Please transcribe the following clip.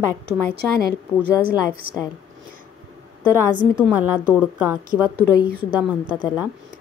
Back to my channel Pooja's lifestyle. तर आज मी तुम्हाला दोडका किंवा तुरईसुद्धा म्हणतात त्याला.